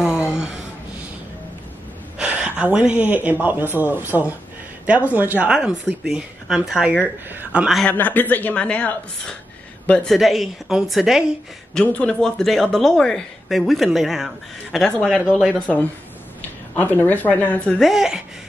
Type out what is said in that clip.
I went ahead and bought me a sub. So that was lunch, y'all. I am sleepy. I'm tired. I have not been taking my naps. But today, on today, June 24th, the day of the Lord, baby, we finna lay down. I got somewhere I gotta go later, so I'm finna rest right now into that.